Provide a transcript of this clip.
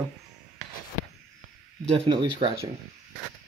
Definitely scratching.